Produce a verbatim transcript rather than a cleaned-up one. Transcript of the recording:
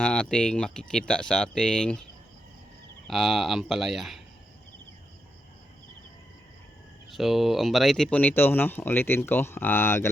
Ating makikita sa ating uh, ampalaya. So ang variety po nito, no, ulitin ko, uh,